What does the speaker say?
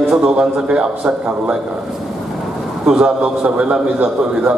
यांचं दोघांचं काही आपसात ठरलंय का? तुझा लोकसभेला, मी जातो विधान.